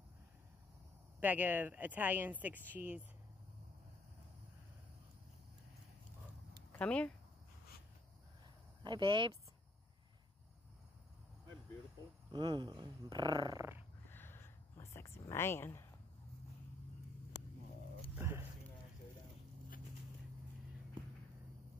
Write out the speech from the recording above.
Bag of Italian 6 cheese. Come here. Hi, babes. Hi, beautiful. Brrr. My sexy man. 16 ounce, 8 ounce.